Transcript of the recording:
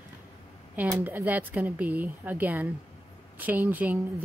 And that's going to be, again, changing